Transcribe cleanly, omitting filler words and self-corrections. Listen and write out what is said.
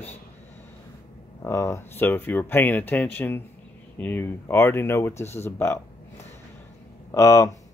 So if you were paying attention, you already know what this is about.